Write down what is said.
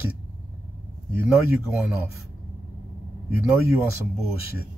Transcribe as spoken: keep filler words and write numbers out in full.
It. You know you're going off. You know you on some bullshit.